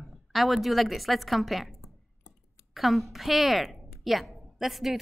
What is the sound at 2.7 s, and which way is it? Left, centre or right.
A woman's voice, centre.